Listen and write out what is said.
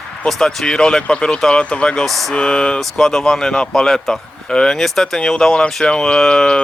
W postaci rolek papieru toaletowego składowany na paletach. Niestety nie udało nam się